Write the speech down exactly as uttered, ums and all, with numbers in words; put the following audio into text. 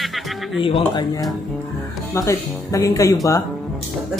Iiwan ka niya. Bakit? Naging kayo ba?